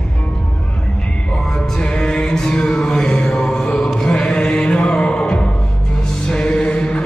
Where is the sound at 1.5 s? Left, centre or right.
Centre.